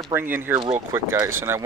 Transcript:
Bring you in here real quick, guys, and I